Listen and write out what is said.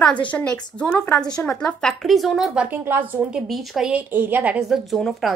Transition next, zone of transition मतलब factory zone और working class zone के बीच का ये एक area, that is the zone of